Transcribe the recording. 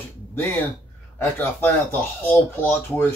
Then, after I find out the whole plot twist,